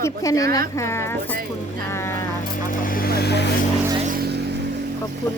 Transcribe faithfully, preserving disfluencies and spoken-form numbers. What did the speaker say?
คลิปแค่นี้นะคะ ขอบคุณค่ะ ขอบคุณ